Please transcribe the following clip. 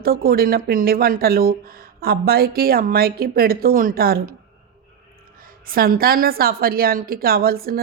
కూడిన పిండి వంటలు అబ్బాయికి అమ్మాయికి పెడుతూ ఉంటారు. సంతాన సాఫల్యానికి కావాల్సిన.